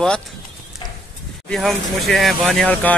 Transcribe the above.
बात। अभी हम पहुँचे हैं बानिहाल।